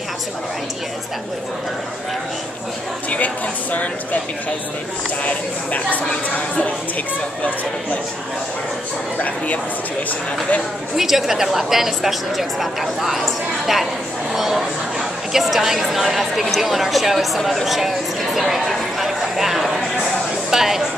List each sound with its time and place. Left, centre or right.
3.7 s speech: left
5.2 s speech: left
11.0 s a woman's voice: centre
20.4 s a sound: centre